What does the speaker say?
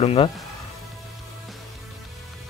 लूँगा।